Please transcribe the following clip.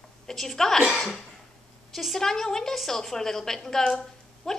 that you've got to sit on your windowsill for a little bit and go, what